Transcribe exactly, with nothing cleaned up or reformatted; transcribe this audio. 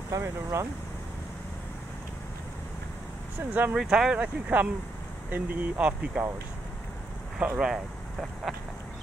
Come here to run. Since I'm retired, I can come in the off-peak hours. All right.